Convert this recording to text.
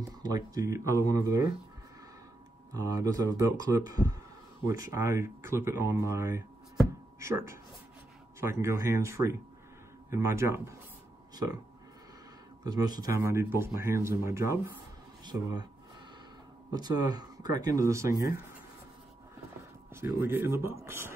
Like the other one over there. It does have a belt clip, which I clip it on my shirt so I can go hands-free in my job. So, because most of the time I need both my hands in my job. So let's crack into this thing here. See what we get in the box.